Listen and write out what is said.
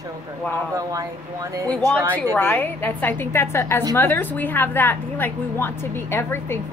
Children. Wow. Although I wanted and We want to, tried be. right? I think that's, as mothers, we have that thing, like we want to be everything.